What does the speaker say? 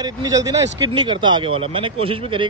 इतनी जल्दी ना स्किड नहीं करता आगे वाला, मैंने कोशिश भी करी।